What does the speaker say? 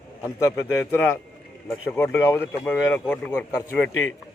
అంత పెద్ద ఎత్తున 1,00,000 కోట్లు కాబట్టి 90,000 కోట్లు ఖర్చు పెట్టి.